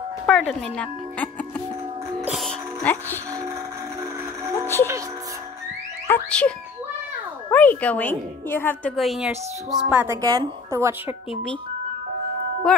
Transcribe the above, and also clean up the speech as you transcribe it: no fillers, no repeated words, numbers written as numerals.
Pardon me, Nak. Achoo. Achoo. Where are you going? You have to go in your spot again to watch your TV. Where